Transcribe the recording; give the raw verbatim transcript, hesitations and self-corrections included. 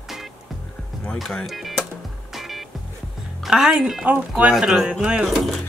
Muy cae. Ay, oh, cuatro, cuatro de nuevo.